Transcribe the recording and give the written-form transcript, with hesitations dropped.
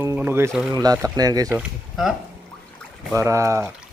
Ano guys, oh, yung latak na yan guys, oh. Ha? Para.